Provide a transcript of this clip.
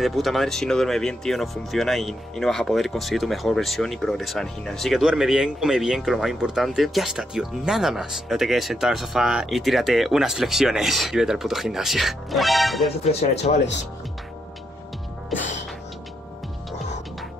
De puta madre, si no duermes bien, tío, no funciona y no vas a poder conseguir tu mejor versión y progresar en el gimnasio. Así que duerme bien, come bien, que es lo más importante. Ya está, tío, nada más. No te quedes sentado en el sofá y tírate unas flexiones y vete al puto gimnasio. Hacer sus flexiones, chavales.